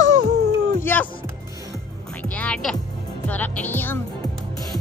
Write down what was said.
Yes! Oh my God.